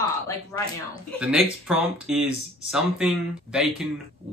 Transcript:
Like right now. The next prompt is something they can